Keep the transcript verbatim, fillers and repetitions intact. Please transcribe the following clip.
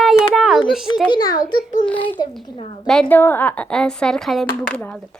Yeni almıştı. Bunu bugün aldık. Bunları da bugün aldık. Ben de o a- a- sarı kalemi bugün aldım.